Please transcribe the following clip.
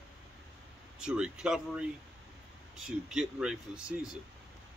to recovery to getting ready for the season.